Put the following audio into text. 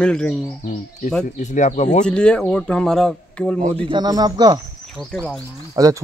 मिल रही हैं। इसलिए आपका वोट, इसलिए वोट हमारा केवल मोदी जी। क्या नाम है आपका? छोटे लाल नाम। अच्छा।